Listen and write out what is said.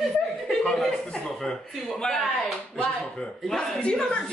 Can't lie, this is not fair. Why? This is not fair. Do you know that?